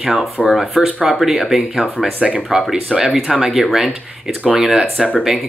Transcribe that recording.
Account for my first property, a bank account for my second property. So every time I get rent, it's going into that separate bank